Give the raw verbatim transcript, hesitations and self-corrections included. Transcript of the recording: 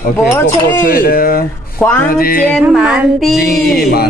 薄脆，黄金满地。